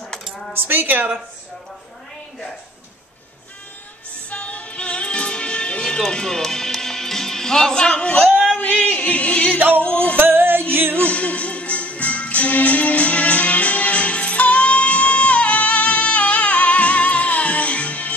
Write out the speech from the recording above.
Speak at her. There you go, girl. 'Cause I'm worried over you.